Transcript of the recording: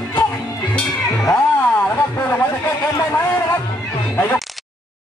แล้วก็คือลงมาจะแก้เกมได้ไหมนะครับในยก